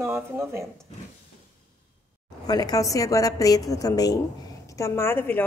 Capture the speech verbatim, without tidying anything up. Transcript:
nove e noventa. Olha, calcei agora a preta também, que tá maravilhosa.